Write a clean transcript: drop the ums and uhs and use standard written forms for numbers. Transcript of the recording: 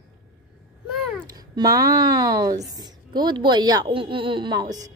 Mouse. Good boy. Yeah, mouse.